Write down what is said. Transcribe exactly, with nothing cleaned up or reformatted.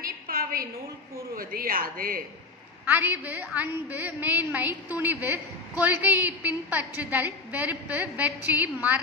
கன்னிப்பாவை நூல் கூறுவது யாது? அறிவு, அன்பு, மேன்மை, துணிவு, கொள்கையைப் பின்பற்றுதல், வெறுப்பு, வெற்றி, மரண.